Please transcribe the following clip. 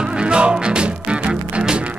No.